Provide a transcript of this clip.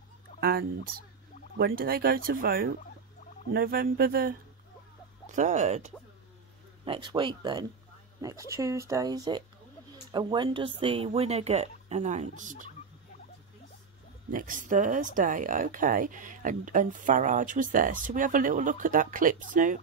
And when do they go to vote? November the 3rd. Next week then? Next Tuesday, is it? And when does the winner get announced? Next Thursday, okay. And Farage was there. So we have a little look at that clip, Snoop?